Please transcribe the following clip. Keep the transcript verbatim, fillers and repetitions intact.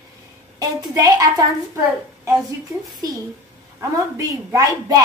And today I found this book, as you can see. I'm gonna be right back.